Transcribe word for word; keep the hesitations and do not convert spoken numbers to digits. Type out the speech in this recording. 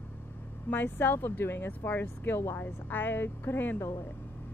myself of doing as far as skill-wise. I could handle it.